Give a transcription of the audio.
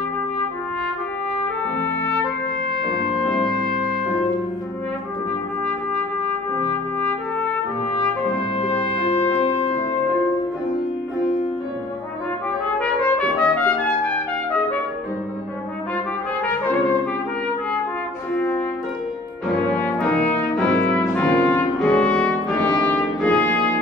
(no speech)